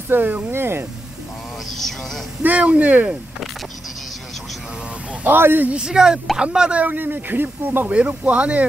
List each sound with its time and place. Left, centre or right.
0.1 s speech: right
2.4 s speech: right
5.2 s speech: right
5.7 s speech: centre
6.8 s speech: right
7.9 s speech: right